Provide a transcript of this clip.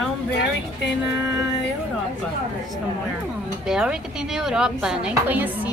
É um berry que tem na Europa, somewhere. Um berry que tem na Europa, nem conhecia.